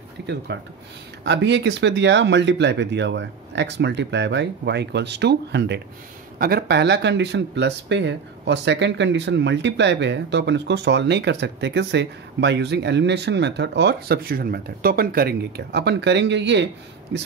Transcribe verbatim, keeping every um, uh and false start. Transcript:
ठीक है, तो काट। अभी ये किस पे दिया है, मल्टीप्लाई पे दिया हुआ है, x multiply by y equals to hundred. अगर पहला कंडीशन प्लस पे है और second condition multiply पे है तो अपन इसको सॉल्व नहीं कर सकते, किससे, by using elimination method और सब्स्टिट्यूशन मेथड। तो अपन करेंगे क्या, अपन करेंगे ये, इस।